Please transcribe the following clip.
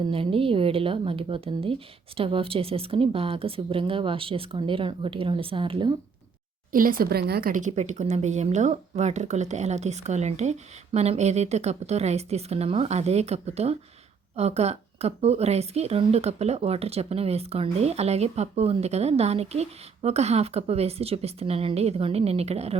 ఉందండి. ఈ వేడిలో మగ్గిపోతుంది. స్టవ్ ఆఫ్ చేసేసుకుని బాగా శుభ్రంగా వాష్ చేసుకోండి 1-2 సార్లు. ఇలా శుభ్రంగా కడిగి పెట్టుకున్న బియ్యంలో వాటర్ కొలత ఎలా తీసుకోవాలంటే, మనం ఏదైతే కప్పుతో రైస్ తీసుకున్నామో అదే కప్పుతో ఒక కప్పు రైస్కి 2 కప్పుల వాటర్ చొప్పున వేసుకోండి. అలాగే పప్పు ఉంది కదా, దానికి ఒక హాఫ్ కప్పు వేసి చూపిస్తున్నానండి. ఇదిగోండి, నేను ఇక్కడ